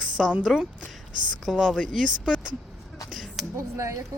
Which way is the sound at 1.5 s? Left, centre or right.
Centre.